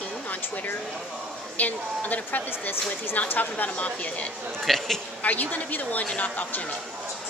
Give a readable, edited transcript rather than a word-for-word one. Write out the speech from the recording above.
On Twitter, and I'm going to preface this with he's not talking about a mafia hit. Okay. Are you going to be the one to knock off Jimmy?